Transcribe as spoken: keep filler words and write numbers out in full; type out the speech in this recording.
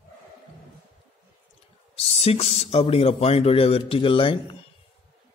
Six அப்படிங்கிற point வழியாக vertical line.